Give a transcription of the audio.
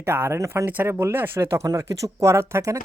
এটা RN ফার্নিচারে বললে আসলে তখন আর কিছু করার থাকে না।